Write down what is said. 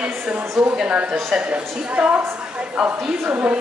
Sind sogenannte Shetland Sheepdogs. Auch diese Hunde.